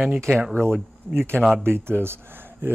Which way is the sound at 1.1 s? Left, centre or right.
Right.